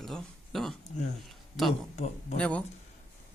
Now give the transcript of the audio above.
O, değil mi? Evet. Tamam. Yok, bak, Ne bu?